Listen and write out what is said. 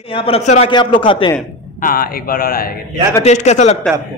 यहाँ पर अक्सर आके आप लोग खाते हैं? हाँ, एक बार और आएंगे। यहाँ का टेस्ट कैसा लगता है आपको?